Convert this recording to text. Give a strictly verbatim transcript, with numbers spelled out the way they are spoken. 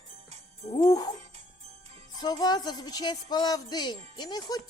Ух! Сова зазвичай спала вдень і не хотіла.